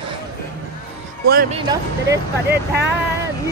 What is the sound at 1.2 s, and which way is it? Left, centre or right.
Speech, right.